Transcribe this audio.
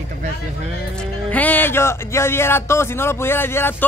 Yo diera todo, si no lo pudiera, diera todo.